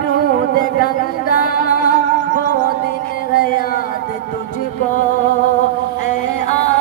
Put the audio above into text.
गंगा वो दिन है याद तुझको। ऐ।